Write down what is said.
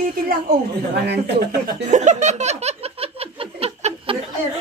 Lang, oh. Kanan to.